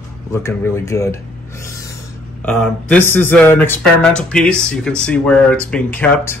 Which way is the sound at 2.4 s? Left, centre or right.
Centre.